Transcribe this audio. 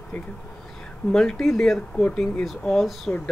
ठीक है। Multi layer coating is also